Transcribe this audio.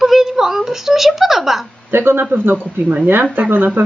Powiedzieć, bo on po prostu mi się podoba. Tego na pewno kupimy, nie? Tego na pewno.